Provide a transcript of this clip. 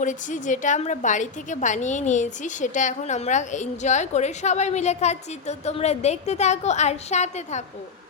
করেছি, যেটা আমরা বাড়ি থেকে বানিয়ে নিয়েছি, সেটা এখন আমরা এনজয় করে সবাই মিলে খাচ্ছি। তো তোমরা দেখতে থাকো আর সাথে থাকো।